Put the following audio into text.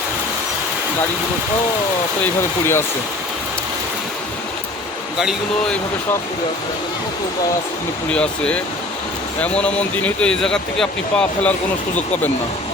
গাড়িগুলো সব এইভাবে পড়ে আছে, গাড়িগুলো এইভাবে সব পড়ে আছে, কত গাছ পড়ে আছে। এমন এমন দিন হয়তো এই জায়গা থেকে আপনি পা ফেলার কোনো সুযোগ পাবেন না।